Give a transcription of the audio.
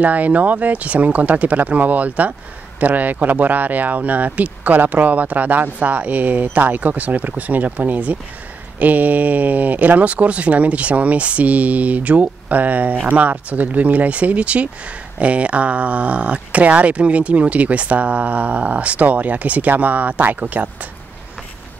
2009 ci siamo incontrati per la prima volta per collaborare a una piccola prova tra danza e taiko, che sono le percussioni giapponesi, e l'anno scorso finalmente ci siamo messi giù a marzo del 2016 a creare i primi 20 minuti di questa storia che si chiama Taiko Cat.